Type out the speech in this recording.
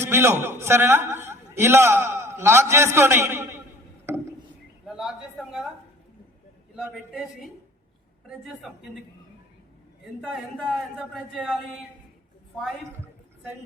Below, సరేనా? ఇలా lock చేసుకొని, ఇలా లాక్ చేస్తాం కదా, ఇలా పెట్టేసి ప్రెస్ చేస్తాం కిందికి. ఎంత ఎంత ఎంత ప్రెస్ చేయాలి? 5.